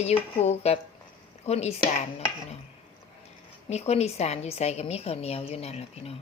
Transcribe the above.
อยู่คู่กับคนอีสานเนาะพี่น้อง มีคนอีสานอยู่ไสก็มีข้าวเหนียวอยู่นั่นล่ะพี่น้อง